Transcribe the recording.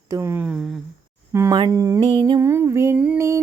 മണ്ണിനും വിണ്ണിനും.